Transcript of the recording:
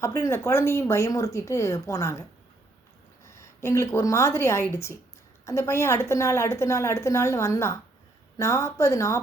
அப்படின்னு இந்த குழந்தையும் பயமுறுத்திட்டு போனாங்க. எங்களுக்கு ஒரு மாதிரி ஆயிடுச்சு. அந்த பையன் அடுத்த நாள், அடுத்த நாள், அடுத்த நாள்னு வந்தான். 40.